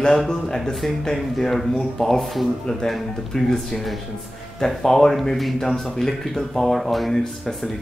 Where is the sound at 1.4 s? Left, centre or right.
Centre.